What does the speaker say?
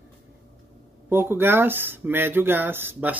Pouco gás, médio gás, bastante.